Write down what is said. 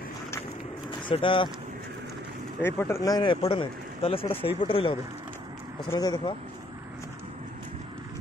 ସେଟା ଏଇପଟେ ନାଇଁ, ନାଇଁ, ଏପଟେ ନାଇଁ। ତାହେଲେ ସେଟା ସେଇପଟେ ରହିଲା ବୋଧେ। ପଛରେ ଯାଇ ଦେଖବା।